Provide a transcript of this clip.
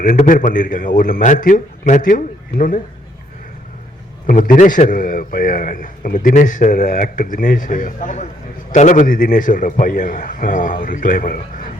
ரெண்டு பேர் பண்ணியிருக்காங்க. ஒன்று மேத்யூ, இன்னொன்று நம்ம தினேஷர் பையன், நம்ம தினேஷ் சார் ஆக்டர் தினேஷ், தளபதி தினேஷோட பையன், அவர் கிளைமர்.